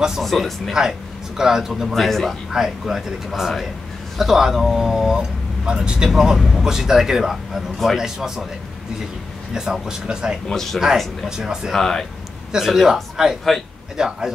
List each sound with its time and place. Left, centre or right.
0.2 s speech: centre
9.5 s speech: centre
10.5 s speech: centre
11.2 s speech: centre
11.7 s speech: centre
12.5 s speech: centre